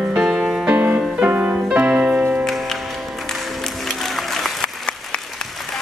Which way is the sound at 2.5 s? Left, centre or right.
Centre.